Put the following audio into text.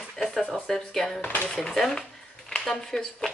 Ich esse das auch selbst gerne mit ein bisschen Senf. Dann fürs Brot.